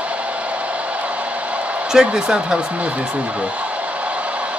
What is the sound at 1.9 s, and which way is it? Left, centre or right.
Speech, centre.